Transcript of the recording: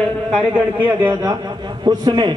कार्यग्रहण किया गया था, उस समय।